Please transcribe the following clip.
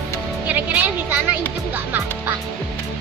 Kira-kira yang di sana hidup nggak, Mas? Pak?